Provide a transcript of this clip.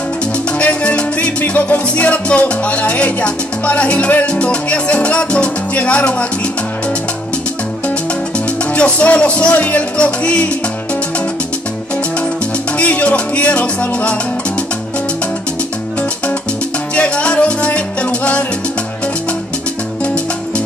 En el típico concierto para ella, para Gilberto, que hace rato llegaron aquí. Yo solo soy el coquí y yo los quiero saludar. Llegaron a este lugar.